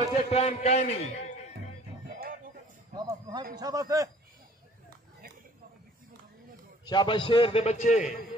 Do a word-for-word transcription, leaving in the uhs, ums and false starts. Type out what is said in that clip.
बच्चे टाइम काई नहीं। शाबाश शेर दे बच्चे।